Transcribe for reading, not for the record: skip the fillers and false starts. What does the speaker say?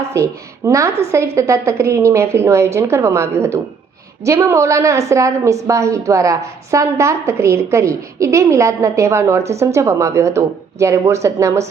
પાસે નાત શરીફ તથા તકરીરની મહેફિલનું આયોજન કરવામાં આવ્યું હતું, જેમાં મૌલાના અસરાર મિસબાહી દ્વારા શાનદાર તકરીર કરી ઈદે મિલાદના તહેવારનો અર્થ સમજાવવામાં આવ્યો હતો. જ્યારે બોરસદના.